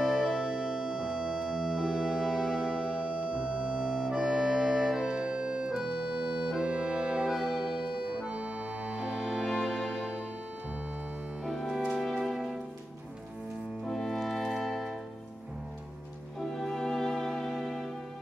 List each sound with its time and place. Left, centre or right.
0.3 s organ: centre
3.0 s music: right
7.2 s music: centre
7.5 s accordion: centre
9.4 s music: centre
11.4 s music: centre
13.8 s music: centre
16.3 s music: centre